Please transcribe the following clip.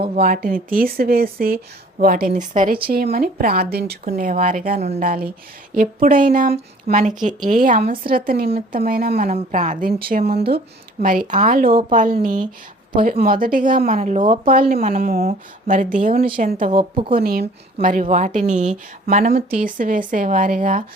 వాటిని తీసివేసి వాటిని సరిచేయమని ప్రార్థించుకునేవారిగా ఉండాలి. ఎప్పుడైనా మనకి ఏ అవసరత నిమిత్తమైనా మనం ప్రార్థించే ముందు మరి ఆ లోపాలని మొదటిగా మన లోపాలని మనము మరి దేవుని చెంత ఒప్పుకొని మరి వాటిని మనము తీసివేసేవారిగా.